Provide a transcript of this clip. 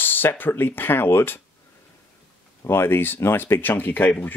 Separately powered by these nice big chunky cables.